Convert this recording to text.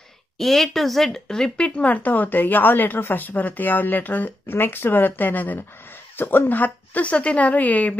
A to Z repeat ಮಾಡ್ತಾ ಹೋಗ್ತೇವೆ, ಯಾವ ಲೆಟ್ರ್ ಫಸ್ಟ್ ಬರುತ್ತೆ, ಯಾವ ಲೆಟ್ರ್ ನೆಕ್ಸ್ಟ್ ಬರುತ್ತೆ ಅನ್ನೋದನ್ನು. ಸೊ ಒಂದು 10 ಸತಿನಾದ್ರು ಎ.